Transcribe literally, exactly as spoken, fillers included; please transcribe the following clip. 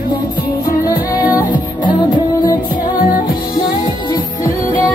다치지 마요. 너도 나처럼 날 잊을 수가.